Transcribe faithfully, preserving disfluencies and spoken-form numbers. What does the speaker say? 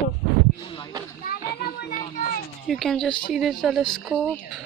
You can just see the telescope.